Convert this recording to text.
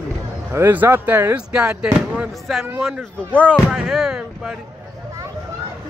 This is up there. This is goddamn one of the seven wonders of the world right here, everybody.